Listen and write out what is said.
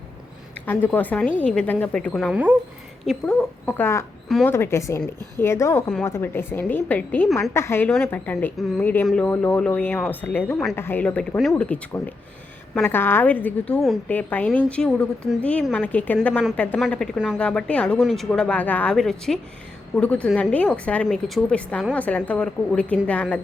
అందుకోసమని ఈ విధంగా పెట్టుకున్నాము. ఇప్పుడు ఒక మూత పెట్టేసేయండి, ఏదో ఒక మూత పెట్టేసేయండి. పెట్టి మంట హైలోనే పెట్టండి, మీడియంలో లోలో ఏం అవసరం లేదు. మంట హైలో పెట్టుకొని ఉడికించుకోండి. మనకు ఆవిరి దిగుతూ ఉంటే పైనుంచి ఉడుకుతుంది, మనకి కింద మనం పెద్ద మంట పెట్టుకున్నాం కాబట్టి అడుగు నుంచి కూడా బాగా ఆవిరి వచ్చి ఉడుకుతుందండి. ఒకసారి మీకు చూపిస్తాను అసలు ఎంతవరకు ఉడికిందా అన్నది.